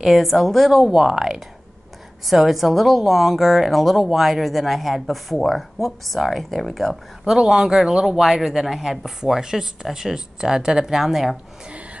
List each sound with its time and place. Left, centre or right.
0.1 s a woman's voice: centre
0.7 s a woman's voice: centre
7.2 s speech: centre